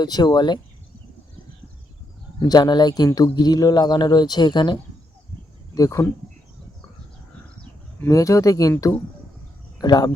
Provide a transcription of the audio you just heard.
রয়েছে ওয়ালে, জানালায় কিন্তু গ্রিলও লাগানো রয়েছে এখানে। দেখুন, মেঝেতে কিন্তু।